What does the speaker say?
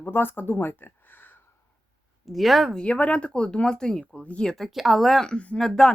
Будь ласка, думайте. Є варіанти, коли думати ніколи. Є такі, але на даний